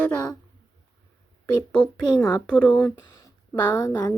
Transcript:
삐뽀핑 앞으로 마을 안.